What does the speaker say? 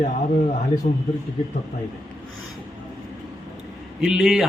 ಯಾರು ಹಾಲಿ ಸಂಸದರಿಗೆ ಟಿಕೆಟ್ ತಪ್ತಾ ಇದೆ? ಇಲ್ಲಿ.